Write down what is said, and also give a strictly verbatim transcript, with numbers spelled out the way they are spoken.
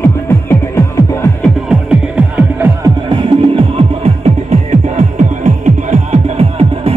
(no speech)